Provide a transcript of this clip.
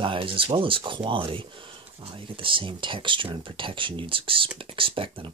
Size as well as quality. You get the same texture and protection you'd expect in a